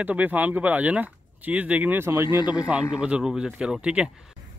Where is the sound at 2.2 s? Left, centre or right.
Left.